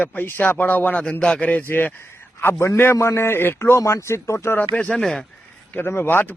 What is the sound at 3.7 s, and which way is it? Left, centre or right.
Speech, left.